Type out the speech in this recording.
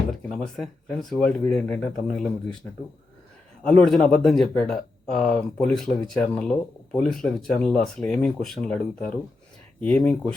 అందరికీ నమస్తే ఫ్రెండ్స్. ఇవాళ వీడియో ఏంటంటే, తమిళలో మీరు చూసినట్టు అల్లు అర్జున్ అబద్ధం చెప్పాడా పోలీసుల విచారణలో? అసలు ఏమేమి క్వశ్చన్లు అడుగుతారు, ఏమేమి?